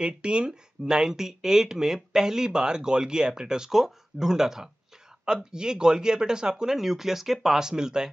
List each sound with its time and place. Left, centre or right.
0.0 s speech: right